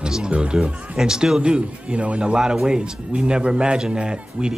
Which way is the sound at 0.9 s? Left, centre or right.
Centre.